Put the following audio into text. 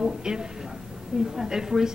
If